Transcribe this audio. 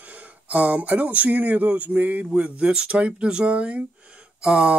I don't see any of those made with this type design.